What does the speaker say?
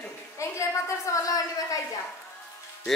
ಎಂಕ್ಲೆ 10 ವರ್ಷ ಮಲ್ಲ ವಂಡಿ ಬೇಕಾಯ್ಜ.